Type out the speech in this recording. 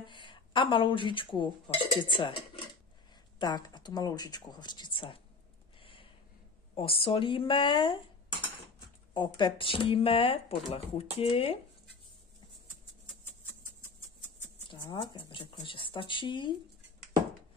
A malou lžičku hořčice. Tak a tu malou lžičku hořčice. Osolíme, opepříme podle chuti. Tak, já bych řekla, že stačí.